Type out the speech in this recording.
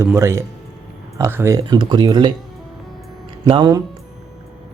முறையை. ஆகவே அன்புக்குரியவர்களே, நாமும்